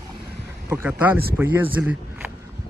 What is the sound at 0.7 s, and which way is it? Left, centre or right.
Speech, centre.